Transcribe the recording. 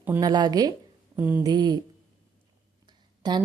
ఉన్నలాగే ఉంది.